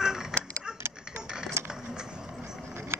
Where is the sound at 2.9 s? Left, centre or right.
Right.